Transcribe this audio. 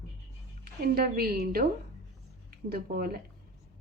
എന്നിട്ട് വീണ്ടും ഇതുപോലെ.